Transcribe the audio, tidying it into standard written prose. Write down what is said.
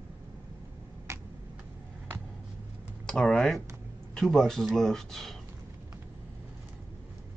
All right, 2 boxes left.